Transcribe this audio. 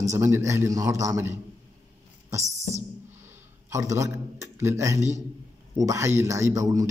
زمان الأهلي النهارده عمل إيه. بس hard luck للأهلي، وبحيي اللعيبة والمدير.